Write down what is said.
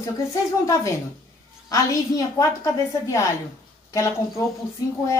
Sei o que vocês vão estar vendo. Ali vinha 4 cabeças de alho, que ela comprou por R$ 5.